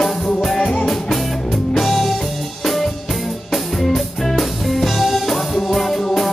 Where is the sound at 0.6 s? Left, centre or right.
Left.